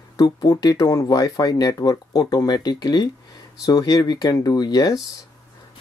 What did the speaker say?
To put it on Wi-Fi network automatically. So here we can do yes.